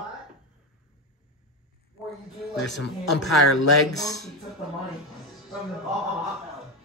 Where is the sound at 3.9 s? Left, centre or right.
Centre.